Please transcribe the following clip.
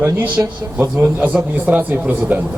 Раніше з адміністрації президента.